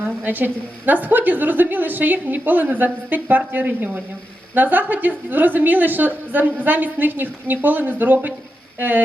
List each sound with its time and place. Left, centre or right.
0.0 s a woman's voice: right